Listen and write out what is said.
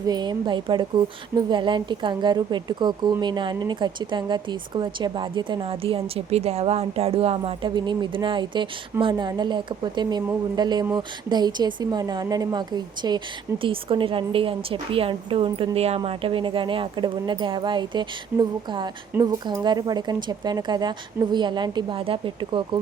నువ్వేం భయపడకు, నువ్వు ఎలాంటి కంగారు పెట్టుకోకు, మీ నాన్నని ఖచ్చితంగా తీసుకువచ్చే బాధ్యత నాది అని చెప్పి దేవా అంటాడు. ఆ మాట విని మిథున అయితే మా నాన్న లేకపోతే మేము ఉండలేము, దయచేసి మా నాన్నని మాకు ఇచ్చే తీసుకొని రండి అని చెప్పి అంటూ ఉంటుంది. ఆ మాట వినగానే అక్కడ ఉన్న దేవా అయితే నువ్వు కంగారు పడకని చెప్పాను కదా, నువ్వు ఎలాంటి బాధ పెట్టుకోకు.